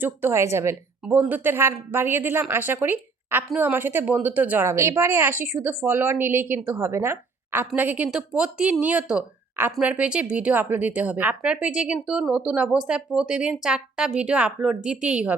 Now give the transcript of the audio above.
যুক্ত হয়ে যাবেন। বন্ধুত্বের হাত বাড়িয়ে দিলাম, আশা করি আপনিও আমার সাথে বন্ধুত্ব জড়াবেন। এবারে আসি, শুধু ফলোয়ার নিলেই কিন্তু হবে না, আপনাকে কিন্তু প্রতিনিয়ত আপনার পেজে ভিডিও আপলোড দিতে হবে। আপনার পেজে কিন্তু নতুন অবস্থায় প্রতিদিন 4টা ভিডিও আপলোড দিতেই হবে।